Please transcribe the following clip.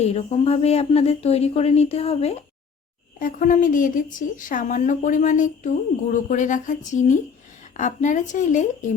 এরকমভাবেই আপনাদের তৈরি করে নিতে হবে। এখন আমি দিয়ে দিচ্ছি সামান্য পরিমাণে একটু গুঁড়ো করে রাখা চিনি। আপনারা চাইলে এই